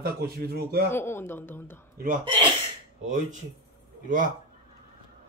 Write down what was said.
닦고 집에 들어올 거야? 어, 온다, 온다, 온다. 이리 와. 옳지. 이리 와.